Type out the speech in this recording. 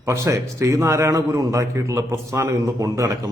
പക്ഷേ ശ്രീനാരായണ ഗുരു ഉണ്ടാക്കിയിട്ടുള്ള പ്രസ്ഥാനം ഇന്ന് കൊണ്ടു നടക്കുന്ന